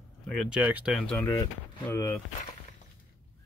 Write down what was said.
I got jack stands under it. Look at that.